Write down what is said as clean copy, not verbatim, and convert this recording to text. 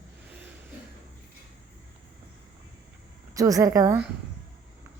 చూసారు కదా.